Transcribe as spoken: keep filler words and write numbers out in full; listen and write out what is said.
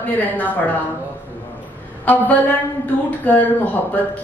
में रहना पड़ा। अव्वलन टूट कर मोहब्बत।